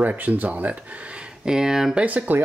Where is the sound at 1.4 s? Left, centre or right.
Centre.